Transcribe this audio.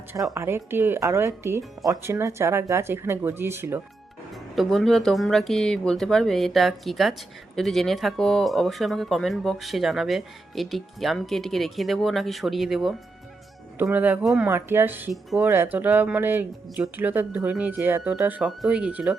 তাছাড়াও আরও একটি অচেনা চারা গাছ এখানে গজিয়েছিল। তো বন্ধুরা, তোমরা কি বলতে পারবে এটা কি গাছ? যদি জেনে থাকো অবশ্যই আমাকে কমেন্ট বক্সে জানাবে। আমি কি এটিকে রেখে দেবো নাকি সরিয়ে দেবো? তোমরা দেখো মাটি আর শিকড় এতটা মানে জটিলতা ধরে নিয়েছে, এতটা শক্ত হয়ে গিয়েছিল।